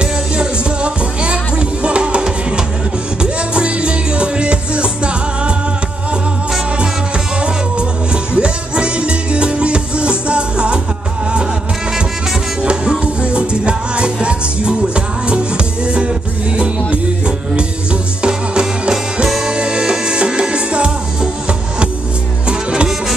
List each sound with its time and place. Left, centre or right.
0.0 s music: right
8.1 s music: right
13.0 s music: right
18.2 s music: right
22.5 s music: right